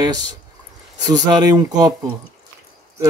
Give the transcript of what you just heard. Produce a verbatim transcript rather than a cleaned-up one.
Se usarem um copo.